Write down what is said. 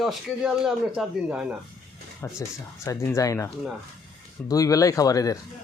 10 KG আনলে আপনার 4 দিন যায় না। আচ্ছা আচ্ছা, 4 দিন যায় না? না। দুই বেলাই খাবার এদের?